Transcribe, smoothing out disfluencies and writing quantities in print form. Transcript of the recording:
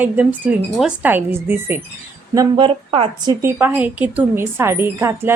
एकदम स्लिम व स्टायलिश दिसेल. नंबर 5ची टीप आहे की तुम्ही साडी घातल्या.